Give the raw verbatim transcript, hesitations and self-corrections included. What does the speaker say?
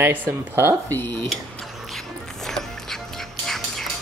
Nice and puffy.